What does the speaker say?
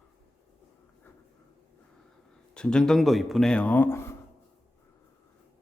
천정등도 이쁘네요.